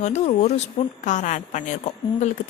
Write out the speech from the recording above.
வந்து ஒரு ஸ்பூன் காரம் ஆட் பண்ணியிருக்கோம். உங்களுக்கு.